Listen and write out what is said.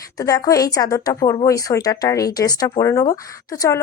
তো দেখো এই চাদরটা পরবো, এই সোয়েটারটা আর এই ড্রেসটা পরে নেবো। তো চলো।